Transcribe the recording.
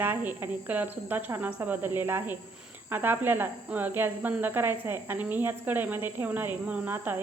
आहे आणि कलरसुद्धा छान असा बदललेला आहे. आता आपल्याला गॅस बंद करायचा आहे आणि मी ह्याच कढईमध्ये ठेवणार आहे, म्हणून आता.